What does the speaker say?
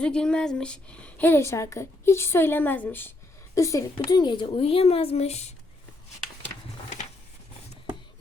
Gülmezmiş. Hele şarkı hiç söylemezmiş. Üstelik bütün gece uyuyamazmış.